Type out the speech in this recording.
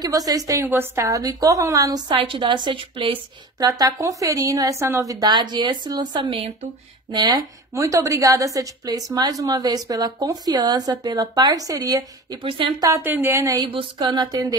Que vocês tenham gostado e corram lá no site da Asset Place para estar conferindo essa novidade, esse lançamento, né? Muito obrigada, Asset Place, mais uma vez pela confiança, pela parceria e por sempre estar atendendo aí, buscando atender.